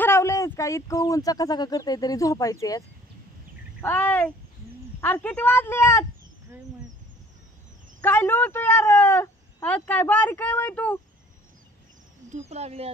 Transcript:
ठरवलंयच का इतकं ऊन चका चका करतंय तरी झोपायचंय. अय अरे किती वाजले आज? काय लोळ तू यार, आज काय बारीक आहे वय तू? झोप लागली.